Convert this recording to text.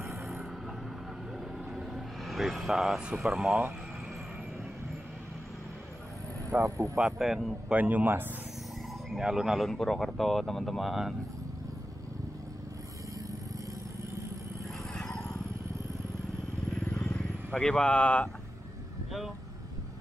Rifta Supermall, Kabupaten Banyumas. Ini alun-alun Purwokerto, teman-teman. Pagi, Pak. Yo.